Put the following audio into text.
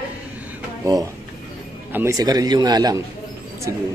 Oh. Amoy sigarilyo nga lang. Siguro.